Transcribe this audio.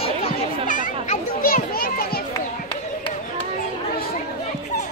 הדובי הזה יותר יפה.